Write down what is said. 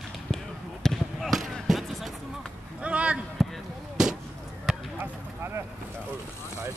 Alle.